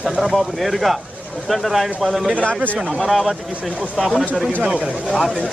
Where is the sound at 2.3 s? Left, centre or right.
Left.